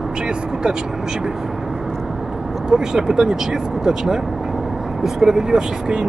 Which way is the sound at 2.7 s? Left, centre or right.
Right.